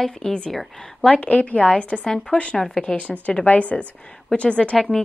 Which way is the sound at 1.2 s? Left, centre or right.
Left.